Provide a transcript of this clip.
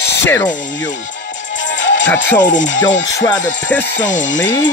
Shit on you. I told him don't try to piss on me.